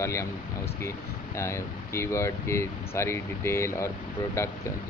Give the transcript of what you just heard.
हम उसकी कीवर्ड की सारी डिटेल और प्रोडक्ट।